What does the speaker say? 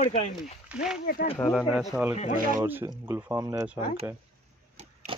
थैला नए साल का है और गुलफाम नए साल का है।